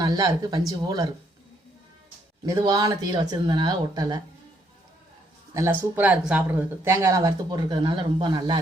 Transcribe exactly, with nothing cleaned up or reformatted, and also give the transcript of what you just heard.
நல்லா இருக்குது, பஞ்சு போல் இருக்குது. மெதுவான தீயில வச்சுருந்தனால ஒட்டலை. நல்லா சூப்பராக இருக்குது சாப்பிட்றதுக்கு. தேங்காயெல்லாம் வறுத்து போட்டிருக்கிறதுனால ரொம்ப நல்லா.